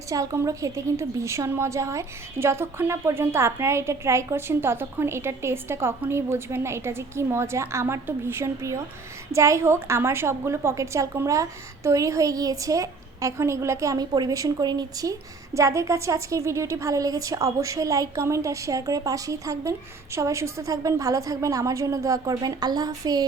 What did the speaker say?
চাল কুমড়ো খেতে কিন্তু ভীষণ মজা হয়। যতক্ষণ না পর্যন্ত আপনারা এটা ট্রাই করছেন ততক্ষণ এটার টেস্টটা কখনোই বুঝবেন না এটা যে কি মজা। আমার তো ভীষণ প্রিয়। যাই হোক, আমার সবগুলো পকেট চাল কুমড়া তৈরি হয়ে গিয়েছে। এখন এগুলোকে আমি পরিবেশন করে নিচ্ছি। যাদের কাছে আজকের ভিডিওটি ভালো লেগেছে অবশ্যই লাইক, কমেন্ট আর শেয়ার করে পাশেই থাকবেন। সবাই সুস্থ থাকবেন, ভালো থাকবেন, আমার জন্য দোয়া করবেন। আল্লাহ হাফেজ।